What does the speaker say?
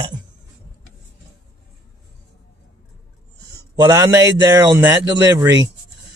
What I made there on that delivery.